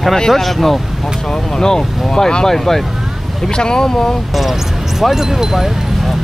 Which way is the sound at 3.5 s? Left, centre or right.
Left.